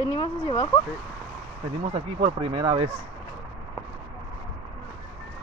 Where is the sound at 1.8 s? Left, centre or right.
Right.